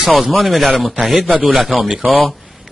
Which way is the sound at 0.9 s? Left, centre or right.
Centre.